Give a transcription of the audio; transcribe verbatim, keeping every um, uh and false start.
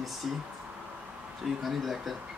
See, so you can eat like that.